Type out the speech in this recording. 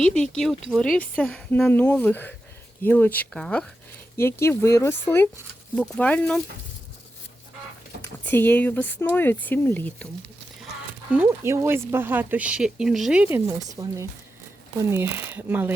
Який утворився на нових гілочках, які виросли буквально цією весною, цим літом. Ну і ось багато ще інжирін, ось вони маленькі.